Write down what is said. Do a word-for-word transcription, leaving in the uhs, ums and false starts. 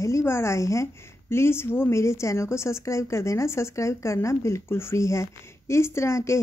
पहली बार आए हैं प्लीज़ वो मेरे चैनल को सब्सक्राइब कर देना। सब्सक्राइब करना बिल्कुल फ्री है। इस तरह के।